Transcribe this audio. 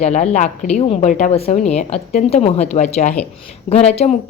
लाकडी उंबरठा बसवणे अत्यंत महत्त्वाचे आहे. घराच्या मुख्य.